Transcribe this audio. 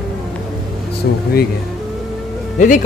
सूख भी गया। दीदी।